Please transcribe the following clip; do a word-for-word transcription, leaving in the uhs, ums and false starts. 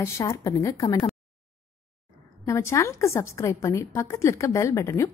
Share பண்ணுங்க, comment. நம்ம சேனலுக்கு சப்ஸ்கிரைப் பண்ணி பக்கத்தில் இருக்க பெல் பட்டனையும்.